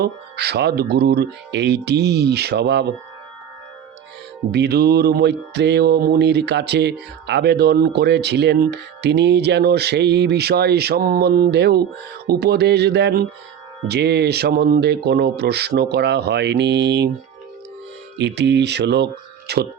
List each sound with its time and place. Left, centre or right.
0.0 s mantra: right
4.5 s mantra: right
18.2 s mantra: right